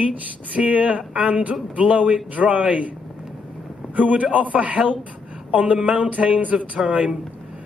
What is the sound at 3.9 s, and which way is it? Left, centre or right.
Speech, right.